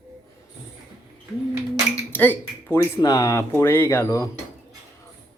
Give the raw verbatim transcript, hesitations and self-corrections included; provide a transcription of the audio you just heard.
এই পড়িস না, পড়েই গেল।